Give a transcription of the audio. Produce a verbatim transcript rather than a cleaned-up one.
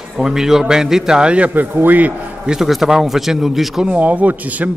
Come miglior band d'Italia, per cui, visto che stavamo facendo un disco nuovo, ci sembrava